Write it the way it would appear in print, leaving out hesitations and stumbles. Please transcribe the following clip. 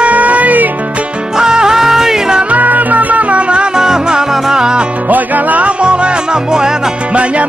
Ay, ay, na, na, na, na, na, na, na, na, na. Oiga la morena buena, mañana.